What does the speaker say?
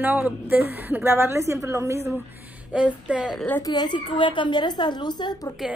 No grabarles siempre lo mismo. Les quería decir que voy a cambiar estas luces porque